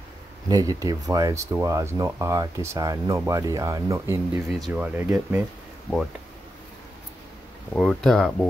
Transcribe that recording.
negative vibes towards no artist or nobody or no individual, you get me? But we'll talk about.